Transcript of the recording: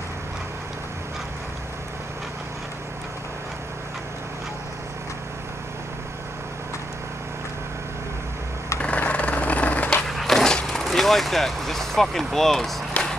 You like that? Because this fucking blows.